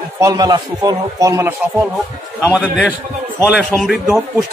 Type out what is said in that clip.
ফল মেলা সুফল হোক, ফল মেলা সফল হোক, আমাদের দেশ ফলে সমৃদ্ধ হোক, পুষ্টি।